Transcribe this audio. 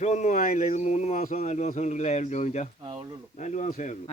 ഒന്നും ആയില്ല. ഇത് 3 മാസം 4 മാസം കൊണ്ടല്ലേ ചോദിച്ചാൽ? 4 മാസമേ ഉള്ളൂ.